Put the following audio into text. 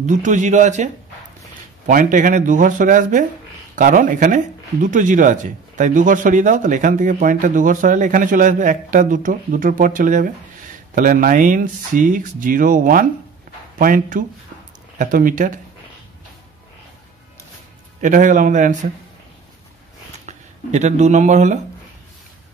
দুটো জিরো আছে, পয়েন্টটা এখানে দু ঘর সরে আসবে, কারণ এখানে দুটো জিরো আছে, তাই দু ঘর সরিয়ে দাও। তাহলে এখান থেকে পয়েন্টটা দু ঘর সরালে এখানে চলে আসবে, একটা দুটো, দুটোর পর চলে যাবে। তাহলে 9601.2 এত মিটার। এটা হয়ে গেল আমাদের অ্যান্সার। এটা 2 নম্বর হলো।